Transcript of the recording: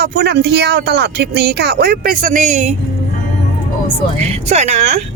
ผู้นำเที่ยวตลอดทริปนี้ค่ะ อุ้ยปริศนีย์ โอ้สวย สวยนะ